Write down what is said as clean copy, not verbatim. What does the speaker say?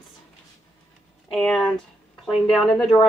And clean down in the drain.